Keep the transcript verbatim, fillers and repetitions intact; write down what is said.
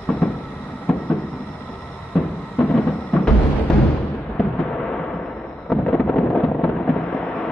(no speech)